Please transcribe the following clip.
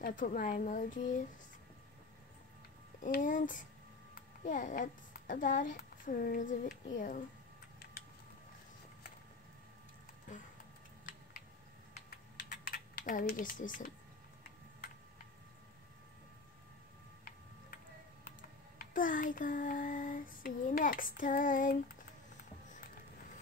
I put my emojis. And yeah, that's about it for the video. Let me just do some. Bye guys. See you next time.